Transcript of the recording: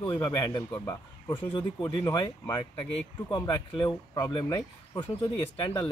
ওইভাবে হ্যান্ডেল করবা। প্রশ্ন যদি কঠিন হয় মার্কটাকে একটু কম রাখলেও প্রবলেম নাই। প্রশ্ন যদি স্ট্যান্ডার্ড